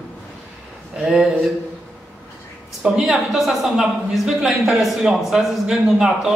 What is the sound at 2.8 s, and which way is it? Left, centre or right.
A man's voice, centre.